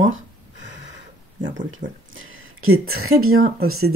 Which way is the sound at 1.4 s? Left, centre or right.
Right.